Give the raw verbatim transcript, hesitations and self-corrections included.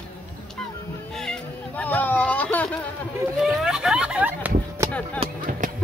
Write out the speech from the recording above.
No.